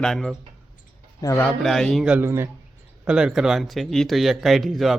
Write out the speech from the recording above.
હવે આપણે આ ઈંગલુને કલર કરવાનું છે. એ તો એક કાઢી જો.